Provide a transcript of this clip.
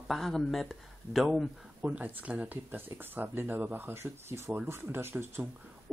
Baren-Map, Dome und als kleiner Tipp, das extra Blinderüberwacher schützt sie vor Luftunterstützung.